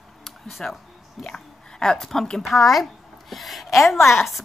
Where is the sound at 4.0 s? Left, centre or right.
Left.